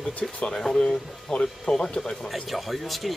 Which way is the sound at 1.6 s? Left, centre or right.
Centre.